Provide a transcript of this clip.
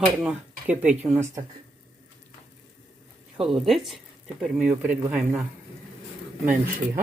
Гарно кипить у нас так холодець. Тепер ми його передвигаємо на менший газ.